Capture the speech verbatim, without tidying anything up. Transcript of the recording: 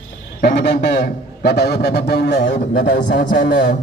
ఎందుకంటే గత ఐదు ప్రభుత్వంలో ఐదు గత ఐదు సంవత్సరాల్లో.